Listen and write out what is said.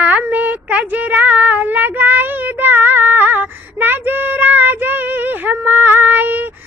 में कजरा लगाई दा, नजरा जई हमाई।